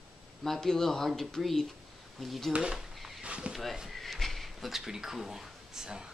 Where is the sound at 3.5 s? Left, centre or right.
Centre.